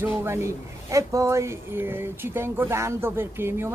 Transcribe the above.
Giovani. E poi ci tengo tanto perché mio